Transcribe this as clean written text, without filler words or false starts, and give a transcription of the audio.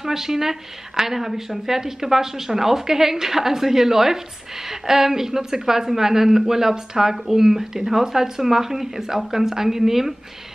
Waschmaschine. Eine habe ich schon fertig gewaschen, schon aufgehängt, also hier läuft's. Ich nutze quasi meinen Urlaubstag, um den Haushalt zu machen, ist auch ganz angenehm.